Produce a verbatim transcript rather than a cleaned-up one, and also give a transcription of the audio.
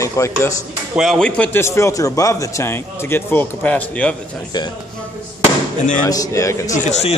Like this? Well, we put this filter above the tank to get full capacity of the tank. Okay. And then I see, yeah, I can see you can see.